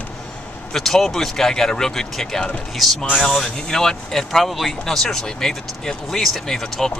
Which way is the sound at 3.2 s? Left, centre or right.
Centre.